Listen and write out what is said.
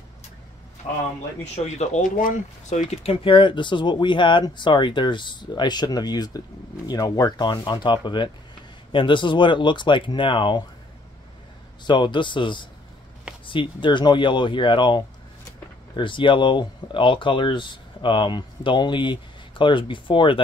Let me show you the old one so you could compare it. This is what we had. Sorry, I shouldn't have used it, worked on top of it. And this is what it looks like now. So this is, see, there's no yellow here at all. There's yellow, all colors. The only colors before that.